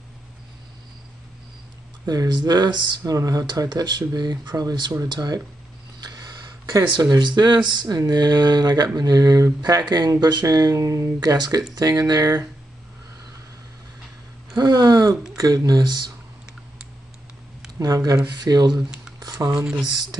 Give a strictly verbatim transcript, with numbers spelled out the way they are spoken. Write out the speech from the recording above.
There's this. I don't know how tight that should be. Probably sort of tight. Okay, so there's this, and then I got my new packing, bushing, gasket thing in there. Oh, goodness. Now I've got a feel to find this.